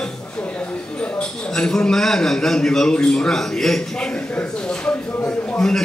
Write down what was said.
La riforma agraria ha grandi valori morali, etici. Non è